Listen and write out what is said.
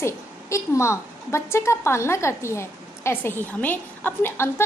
एक माँ बच्चे का पालना करती है, ऐसे ही हमें अपने अंतर।